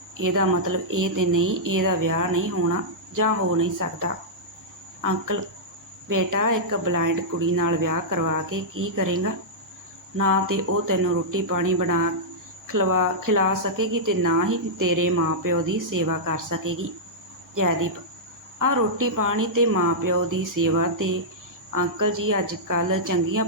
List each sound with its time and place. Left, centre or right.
0.2 s speech: right